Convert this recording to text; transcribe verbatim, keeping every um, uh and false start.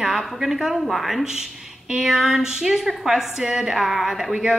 Up, we're gonna go to lunch, and she has requested uh, that we go